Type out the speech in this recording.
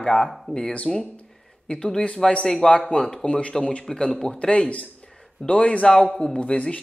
H mesmo. E tudo isso vai ser igual a quanto? Como eu estou multiplicando por 3, 2A ao cubo vezes